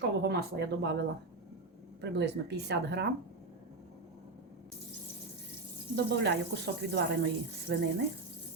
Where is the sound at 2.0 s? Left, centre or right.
Right.